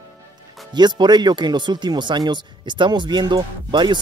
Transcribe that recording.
Y es por ello que en los últimos años estamos viendo varios